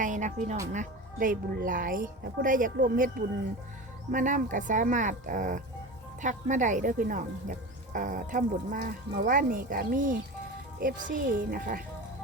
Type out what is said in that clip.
นะพี่น้องนะได้บุญหลายถ้าผู้ใดอยากร่วมเฮ็ดบุญ มานำก็สามารถ ทักมาได้เด้อพี่น้องอยาก ทำบุญมาเมื่อวานนี้ก็มี FC นะคะ